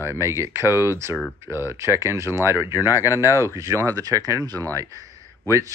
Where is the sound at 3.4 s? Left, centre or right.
Right.